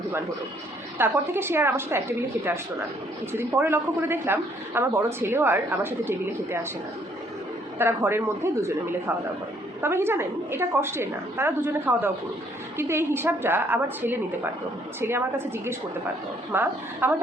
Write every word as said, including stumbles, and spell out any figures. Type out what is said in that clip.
অভিমান হলো। তারপর থেকে সে আর আমার সাথে এক টেবিলে খেতে আসতো না। কিছুদিন পরে লক্ষ্য করে দেখলাম আমার বড় ছেলেও আর আমার সাথে টেবিলে খেতে আসে না। তারা ঘরের মধ্যে দুজনে মিলে খাওয়া দাওয়া করে। তবে কি জানেন, এটা কষ্টের না, তারা দুজনে খাওয়া দাওয়া করুক, কিন্তু এই হিসাবটা আমার ছেলে নিতে পারতো। ছেলে আমার কাছে জিজ্ঞেস করতে পারতো, মা আমার।